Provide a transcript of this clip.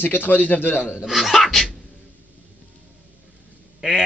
C'est 99 $ la balle.